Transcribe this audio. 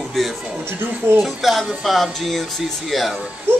Did for him. What you do for him? 2005 GMC Sierra.